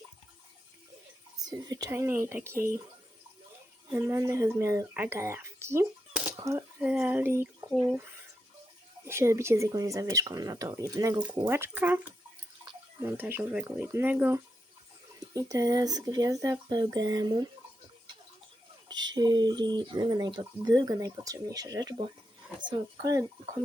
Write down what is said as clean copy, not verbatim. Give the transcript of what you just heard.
Zwyczajnej takiej normalnych rozmiarów agrafki, koralików. Jeśli robicie z jakąś zawieszką, no to jednego kółeczka montażowego jednego. I teraz gwiazda programu, czyli druga najpotrzebniejsza rzecz, bo są.